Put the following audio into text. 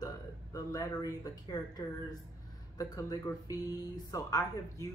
The lettering, the characters, the calligraphy. So I have